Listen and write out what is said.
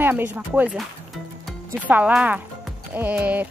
É a mesma coisa de falar.